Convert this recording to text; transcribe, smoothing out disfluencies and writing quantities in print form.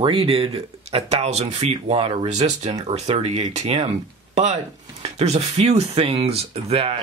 Rated 1,000 feet water resistant or 30 ATM, but there's a few things that